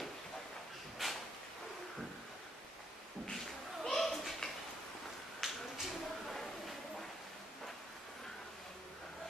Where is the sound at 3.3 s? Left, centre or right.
Centre.